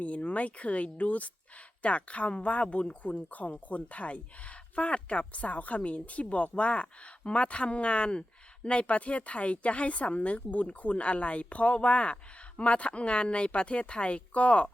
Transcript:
รไม่เคยรู้จักคำว่าบุญคุณของคนไทย ฟาดกับสาวเขมรที่บอกว่ามาทำงานในประเทศไทยจะให้สำนึกบุญคุณอะไร เพราะว่ามาทำงานในประเทศไทยก็